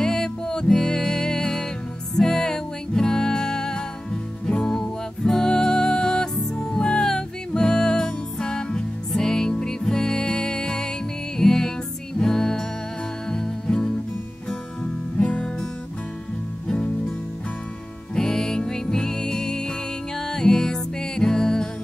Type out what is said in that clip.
De poder no céu entrar. Tua voz suave e mansa sempre vem me ensinar. Tenho em mim a esperança.